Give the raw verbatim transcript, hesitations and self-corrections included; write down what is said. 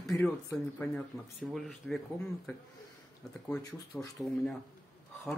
Берется непонятно. Всего лишь две комнаты, а такое чувство, что у меня